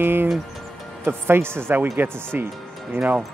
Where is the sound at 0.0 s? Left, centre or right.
Right.